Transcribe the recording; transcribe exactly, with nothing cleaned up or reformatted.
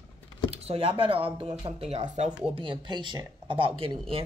So y'all better off doing something yourself or being patient about getting answers.